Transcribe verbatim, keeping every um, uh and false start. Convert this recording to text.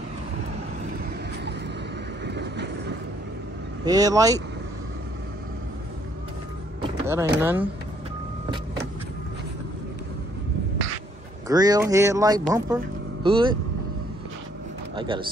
Headlight. That ain't nothing. Grill, headlight, bumper, hood. I gotta